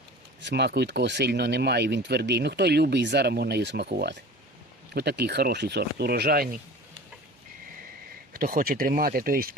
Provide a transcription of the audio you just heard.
Смаку такого сильно немає, він твердий. Ну, хто любить, і зараз можна і смакувати. Отакий хороший сорт, урожайний. Хто хоче тримати, то есть.